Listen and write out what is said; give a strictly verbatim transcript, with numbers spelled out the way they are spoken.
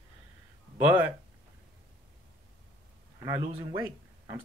But I'm not losing weight. I'm